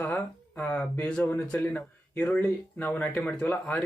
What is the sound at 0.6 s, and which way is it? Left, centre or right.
Speech, centre.